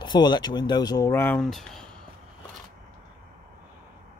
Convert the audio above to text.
Four electric windows all round.